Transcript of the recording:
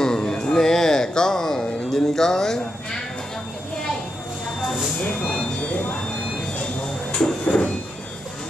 Nè, con nhìn coi.